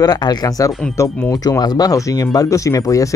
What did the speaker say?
Era alcanzar un top mucho más bajo. Sin embargo, si me podía